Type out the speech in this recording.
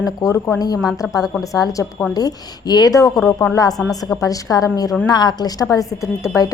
కోరుకొని ఈ మంత్రం 11 సార్లు చెప్పుకోండి. ఏదో ఒక రూపంలో ఆ సమస్యకు పరిష్కారం, మీరున్న ఆ క్లిష్ట పరిస్థితి నుంచి బయట.